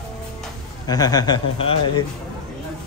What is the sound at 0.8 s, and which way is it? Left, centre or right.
A man's voice, centre.